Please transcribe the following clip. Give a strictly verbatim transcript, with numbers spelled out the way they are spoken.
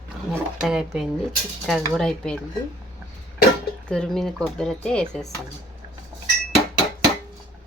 మెత్తగా అయిపోయింది, చిక్కగా కూడా అయిపోయింది. తురిమిన కొబ్బరి అయితే వేసేస్తాను.